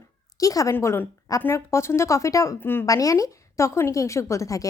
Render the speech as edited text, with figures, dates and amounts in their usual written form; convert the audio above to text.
কি খাবেন বলুন, আপনার পছন্দের কফিটা বানিয়ে আনি। তখনই কিংশুক বলতে থাকে,